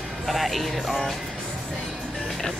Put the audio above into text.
But I ate it all.